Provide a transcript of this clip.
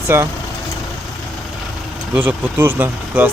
Дуже потужна, класна.